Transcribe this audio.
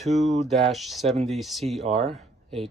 2-70CR, a